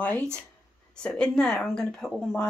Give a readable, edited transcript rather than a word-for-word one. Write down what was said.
So in there I'm going to put all my